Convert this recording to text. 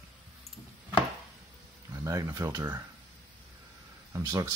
My Magnafilter. I'm so excited.